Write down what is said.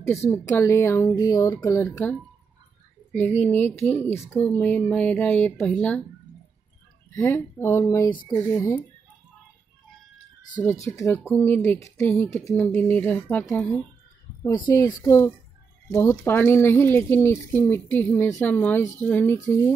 किस्म का ले आऊँगी और कलर का, लेकिन ये कि इसको मैं, मेरा ये पहला है और मैं इसको जो है सुरक्षित रखूँगी। देखते हैं कितना दिन ये रह पाता है। वैसे इसको बहुत पानी नहीं, लेकिन इसकी मिट्टी हमेशा मॉइस्ट रहनी चाहिए।